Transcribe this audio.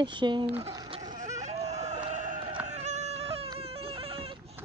Fishing.